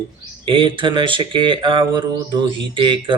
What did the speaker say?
एथ न शके आवरू दोही ते.